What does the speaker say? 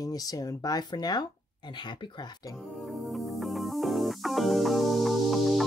You soon. Bye for now, and happy crafting.